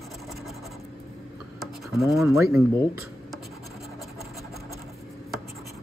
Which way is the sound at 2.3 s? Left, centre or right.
Centre.